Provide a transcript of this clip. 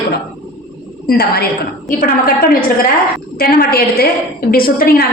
இருக்கணும். இந்த மாதிரி இருக்கணும். இப்போ நம்ம கட் பண்ணி வச்சிருக்கிற தென்னை மட்டையை எடுத்து இப்படி சுத்துனீங்கன்னா.